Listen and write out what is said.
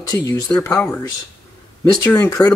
To use their powers. Mr. Incredible.